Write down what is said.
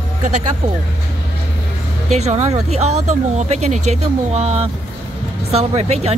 Cái ta cá phụ. Chị rồi nó rồi thì ô tôi mua bây giờ này chế tôi mua celebrate bây giờ.